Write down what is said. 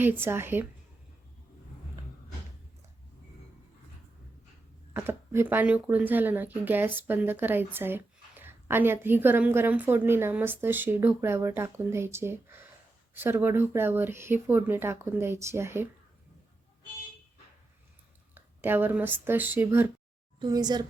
घ्यायचं आहे. आता हे पाणी उकळून झालं ना की गॅस बंद करायचा आहे आणि आता ही गरम गरम फोडणी ना मस्त अशी ढोकळ्यावर टाकून द्यायची आहे. सर्व ढोकळ्यावर ही फोडणी टाकून द्यायची आहे. त्यावर मस्त अशी तुम्ही जर.